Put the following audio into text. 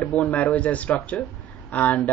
Bone marrow is a structure, and